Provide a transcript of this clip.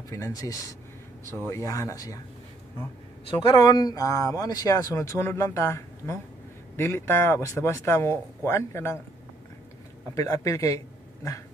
Finances. So iyahan na siya, no? So karon mao na siya, sunod-sunod lang ta, no? Dili ta basta-basta mo kuan kanang apil-apil kay na.